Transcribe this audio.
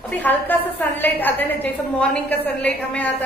अभी हल्का सा सनलाइट आता है ना, जैसे मॉर्निंग का सनलाइट हमें आता।